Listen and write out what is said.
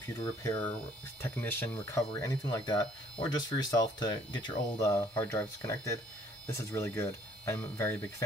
Computer repair, technician, recovery, anything like that, or just for yourself to get your old hard drives connected. This is really good. I'm a very big fan.